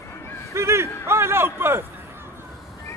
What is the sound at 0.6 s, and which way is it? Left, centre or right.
A man's voice, right.